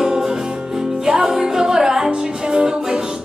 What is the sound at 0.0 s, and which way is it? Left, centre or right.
Music, centre.